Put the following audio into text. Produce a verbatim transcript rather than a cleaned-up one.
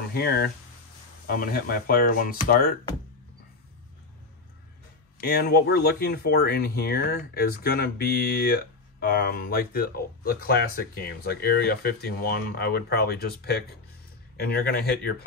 From here, I'm gonna hit my player one start. And what we're looking for in here is gonna be um, like the, the classic games, like Area fifty-one, I would probably just pick, and you're gonna hit your